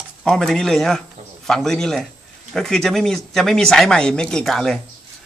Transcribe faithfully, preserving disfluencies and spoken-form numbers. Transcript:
อ้อมไปตรงนี้เลยใช่ไหมฝังไปตรงนี้เลย ก็คือจะไม่มีจะไม่มีสายใหม่ไม่เกะกะเลย